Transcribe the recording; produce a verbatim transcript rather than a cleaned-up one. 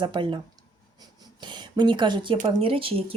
Запальна. Мені кажуть, є певні речі, які